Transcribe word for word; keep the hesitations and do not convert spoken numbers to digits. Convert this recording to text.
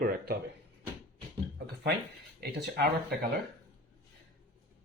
করে রাখতে হবে। ওকে, ফাইন। এটা হচ্ছে আরও একটা কালার।